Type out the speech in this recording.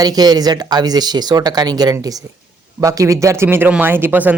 તારીખે રિઝલ્ટ આવી જશે, 100 ટકાની ગેરંટી છે. બાકી વિદ્યાર્થી મિત્રો, માહિતી પસંદ.